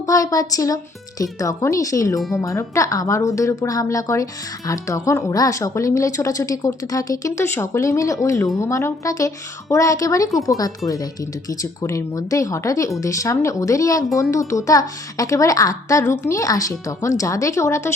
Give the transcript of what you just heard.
ভয় পাচ্ছিল। ঠিক তখনই সেই লৌহ মানবটা আবার ওদের উপর হামলা করে, আর তখন ওরা সকলে মিলে ছোটাছুটি করতে থাকে। কিন্তু সকলে মিলে ওই লৌহ মানবটাকে ওরা একেবারে কুপোকাত করে দেয়। কিন্তু কিছুক্ষণের মধ্যেই হঠাৎই ওদের সামনে ওদেরই এক বন্ধু তোতা একেবারে আত্মার রূপ নিয়ে আসে। তখন যা দেখে ওরা তো